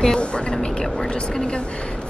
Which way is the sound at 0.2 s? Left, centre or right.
Left.